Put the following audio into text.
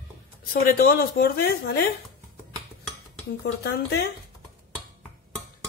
Sobre todo los bordes, ¿vale? Importante.